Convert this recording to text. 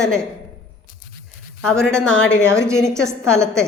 തന്നെ അവരുടെ നാടിനെ, അവർ ജനിച്ച സ്ഥലത്തെ.